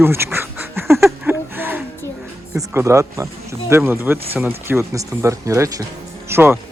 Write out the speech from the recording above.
Тарілочка. Якась квадратна. Дивно дивитися на такі от нестандартні речі. Що?